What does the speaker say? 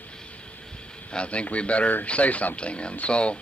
I think we better say something. And so